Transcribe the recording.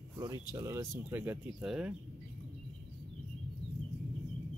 Floricelele sunt pregătite.